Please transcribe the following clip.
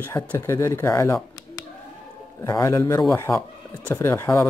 حتى كذلك على المروحة تفريغ الحرارة.